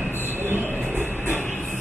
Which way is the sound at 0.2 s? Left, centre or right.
Right.